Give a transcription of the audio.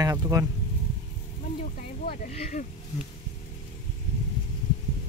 นะครับทุกคน มันอยู่ไกลโพดอะ